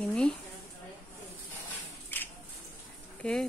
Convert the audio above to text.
Ini. Okey,